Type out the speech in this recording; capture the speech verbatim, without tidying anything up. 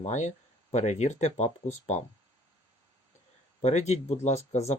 Немає, перевірте папку "Спам". Перейдіть, будь ласка, за.